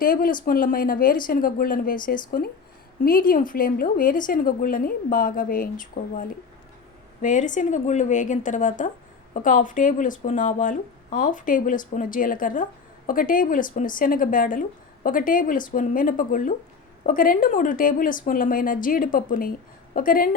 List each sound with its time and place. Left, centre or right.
0.0 s speech: left